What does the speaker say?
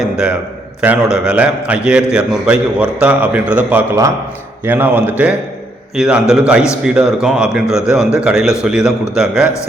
இந்த ஃபேனோட விலை 5200 ரூபாய்க்கு ஒர்த்தா அப்படின்றத பார்க்கலாம். ஏன்னா வந்துட்டு இது அந்தளவுக்கு ஹை ஸ்பீடாக இருக்கும் அப்படின்றத வந்து கடையில் சொல்லி தான் கொடுத்தாங்க.